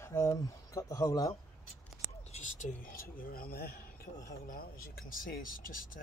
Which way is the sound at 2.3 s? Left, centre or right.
Left.